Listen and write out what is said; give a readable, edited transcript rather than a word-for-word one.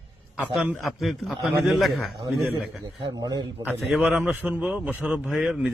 আপনার নিজের লেখা? নিজের লেখা। মনের। আচ্ছা, এবার আমরা শুনবো মোশাররফ ভাইয়ের।